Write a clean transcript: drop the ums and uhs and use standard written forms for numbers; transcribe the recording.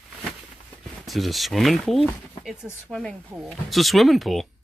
Is it a swimming pool? It's a swimming pool. It's a swimming pool.